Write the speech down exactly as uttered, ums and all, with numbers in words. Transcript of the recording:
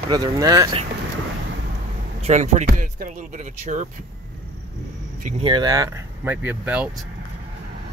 But other than that, it's running pretty good. It's got a little bit of a chirp. If you can hear that, might be a belt.